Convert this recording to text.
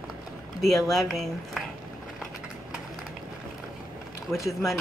The 11th, which is Monday.